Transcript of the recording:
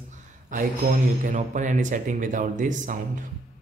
icon, you can open any setting without this sound.